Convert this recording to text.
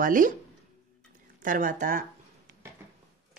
తర్వాత.